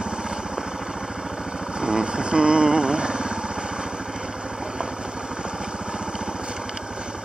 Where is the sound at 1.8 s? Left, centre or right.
Right.